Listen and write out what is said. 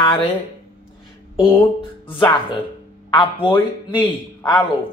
Sare, unt, zahăr. Apoi, ni, alo.